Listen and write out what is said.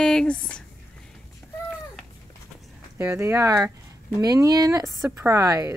There they are. Minion Surprise.